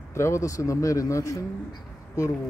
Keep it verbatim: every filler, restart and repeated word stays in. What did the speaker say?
Трябва да се намери начин, първо,